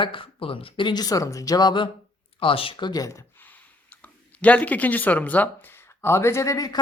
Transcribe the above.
Bulunur. Birinci sorumuzun cevabı A şıkkı geldi. Geldik ikinci sorumuza. ABC'de bir